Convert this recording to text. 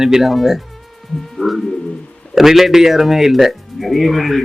அனுப்பினாங்க? Relative யாருமே இல்லை. நிறைய பேர்.